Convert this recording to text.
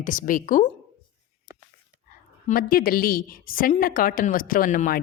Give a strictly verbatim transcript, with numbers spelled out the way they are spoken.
ಅಂಟಿಸಬೇಕು. ಮಧ್ಯದಲ್ಲಿ ಸಣ್ಣ ಕಾಟನ್ ವಸ್ತ್ರವನ್ನು ಮಾಡಿ.